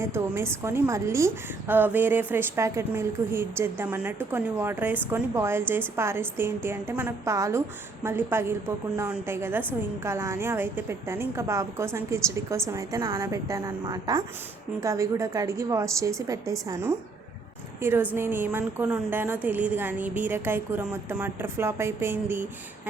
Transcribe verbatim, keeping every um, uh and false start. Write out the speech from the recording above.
తోమేసుకొని మళ్ళీ వేరే fresh packet milk heat చేద్దాం అన్నట్టు కొన్ని వాటర్ వేసుకొని బాయిల్ చేసి పారేస్తే ఏంటి అంటే మనకు పాలు మళ్ళీ పగిలిపోకుండా ఉంటాయి కదా. సో ఇంకా అలా అని అవైతే పెట్టాను. ఇంకా బాబు కోసం కిచడి కోసం అయితే నానబెట్టాను అనమాట. ఇంకా అవి కూడా కడిగి వాష్ చేసి పెట్టేశాను. ఈరోజు నేను ఏమనుకొని వండానో తెలియదు కానీ బీరకాయ కూర మొత్తం అట్టర్ ఫ్లాప్ అయిపోయింది.